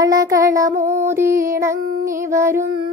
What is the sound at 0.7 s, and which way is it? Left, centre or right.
Female singing, right.